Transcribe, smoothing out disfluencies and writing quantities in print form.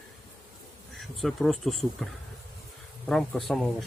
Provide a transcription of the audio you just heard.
Що це просто супер. Рамка сама важка.